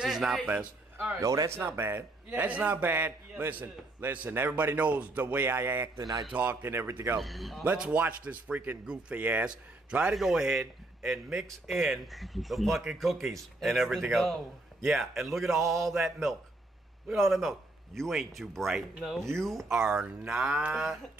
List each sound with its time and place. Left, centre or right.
0.0 s speech: centre
0.5 s a man's voice: centre
1.2 s speech: right
1.7 s a man's voice: right
5.9 s speech: right
6.3 s a man's voice: right
7.2 s speech: centre
7.7 s speech: centre
19.7 s speech: centre